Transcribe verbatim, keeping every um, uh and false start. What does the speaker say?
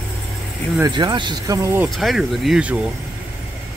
Even though Josh is coming a little tighter than usual.